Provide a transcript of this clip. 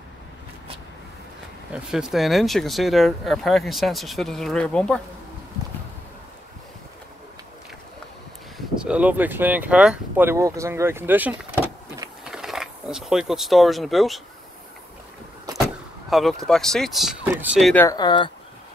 They're 15 inch, you can see there are parking sensors fitted to the rear bumper. It's a lovely clean car, bodywork is in great condition. There's quite good storage in the boot. Have a look at the back seats. You can see there are